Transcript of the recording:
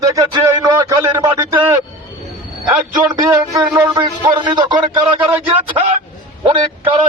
দেখেছি এই নোয়াখালীর মাটিতে একজন বিএনপির কর্মী যখন কারাগারে গিয়েছে, উনি কারা।